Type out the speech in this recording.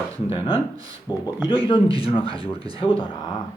같은 데는 뭐 이러이런 기준을 가지고 이렇게 세우더라.